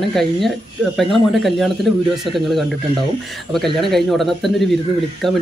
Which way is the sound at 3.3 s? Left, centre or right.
Centre.